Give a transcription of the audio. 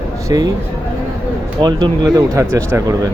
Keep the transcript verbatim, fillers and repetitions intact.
সেই পন্টুনগুলোতে ওঠার চেষ্টা করবেন।